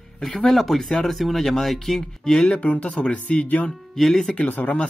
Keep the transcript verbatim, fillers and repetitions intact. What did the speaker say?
El jefe de la policía recibe una llamada de King y él le pregunta sobre Si Yeon y él dice que lo sabrá más.